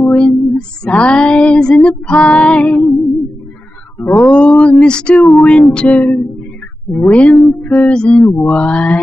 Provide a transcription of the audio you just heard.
Wind sighs in the pine. Old Mr. Winter whimpers and whines.